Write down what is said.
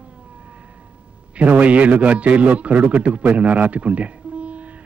20 ఏళ్లుగా జైల్లో కరుడు కట్టుకుపోయిన నా రాతికుండే.